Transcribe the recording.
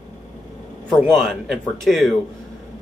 For one, and for two,